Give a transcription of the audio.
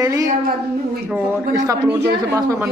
और इसका प्लॉट जो इसे पास में।